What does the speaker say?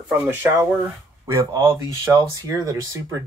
From the shower, we have all these shelves here that are super